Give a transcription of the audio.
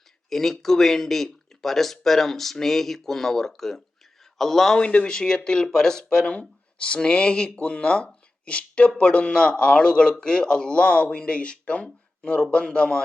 എനിക്ക് വേണ്ടി പരസ്പരം സ്നേഹിക്കുന്നവർക്ക്, അള്ളാഹുവിന്റെ വിഷയത്തിൽ പരസ്പരം സ്നേഹിക്കുന്ന ഇഷ്ടപ്പെടുന്ന ആളുകൾക്ക് അള്ളാഹുവിന്റെ ഇഷ്ടം നിർബന്ധമായി.